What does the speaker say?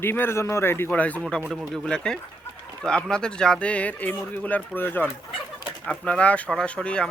ডিমের জন্য রেডি করা হয়েছে মোটামুটি মুরগিগুলোকে। তো আপনাদের যাদের এই মুরগিগুলোর প্রয়োজন, আপনারা সরাসরি।